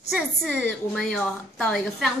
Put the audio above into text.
这次我们有到了一个非常。